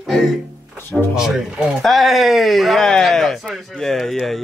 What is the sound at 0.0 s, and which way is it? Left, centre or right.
Music, centre.